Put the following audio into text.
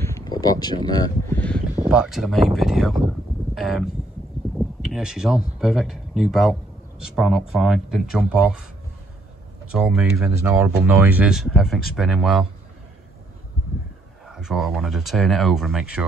Put a battery on there. Back to the main video. Yeah, she's on. Perfect. New belt. Span up fine. Didn't jump off. It's all moving. There's no horrible noises. Everything's spinning well. I thought I wanted to turn it over and make sure.